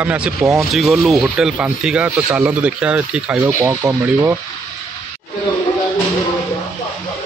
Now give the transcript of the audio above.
ଆମେ ଆସି ପହଞ୍ଚିଗଲୁ ହୋଟେଲ ପାନ୍ଥିକା। ତ ଚାଲନ୍ତୁ ଦେଖିବା ଏଠି ଖାଇବାକୁ କ'ଣ କ'ଣ ମିଳିବ।